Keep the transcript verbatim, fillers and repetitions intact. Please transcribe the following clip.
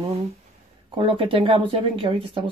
Un, con lo que tengamos. Ya ven que ahorita estamos